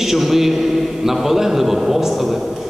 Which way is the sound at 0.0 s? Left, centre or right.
Centre.